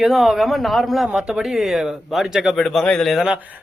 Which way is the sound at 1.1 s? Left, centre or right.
Centre.